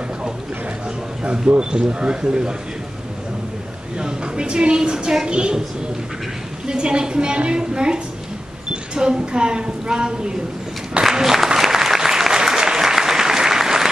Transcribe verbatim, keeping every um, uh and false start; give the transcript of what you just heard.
Returning to Turkey, Lieutenant Commander Mert Tokaroglu.